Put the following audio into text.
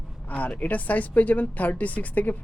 আর এটা সাইজ পেয়ে যাবেন 36 থেকে।